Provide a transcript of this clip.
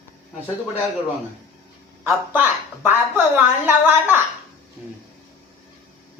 செத்து போட்டு யாருக்கு வருவாங்க? அப்பா பாப்பா வேண்டாம் வேண்டாம். ம்.